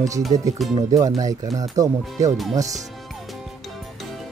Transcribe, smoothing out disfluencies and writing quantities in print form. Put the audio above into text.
うち出てくるのではないかなと思っております。